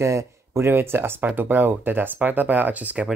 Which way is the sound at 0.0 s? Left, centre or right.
Right.